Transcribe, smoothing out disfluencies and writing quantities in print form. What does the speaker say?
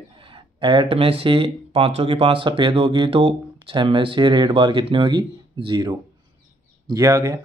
8 में से पाँचों की पाँच सफ़ेद होगी तो 6 में से रेड बाल कितनी होगी, 0। ये आ गया।